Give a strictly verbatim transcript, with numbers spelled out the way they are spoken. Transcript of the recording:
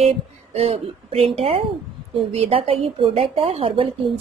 Print है, वेदा का ये प्रोडक्ट है, हर्बल क्लींजर।